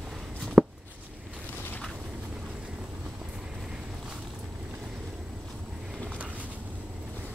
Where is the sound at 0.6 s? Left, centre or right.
Right.